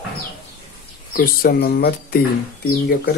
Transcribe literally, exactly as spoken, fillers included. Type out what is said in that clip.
Question number तीन, तीन क्या कर।